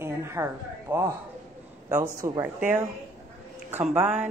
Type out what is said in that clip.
And her. Oh, those two right there combined.